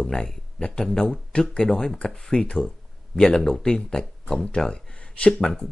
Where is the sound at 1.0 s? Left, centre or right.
Left.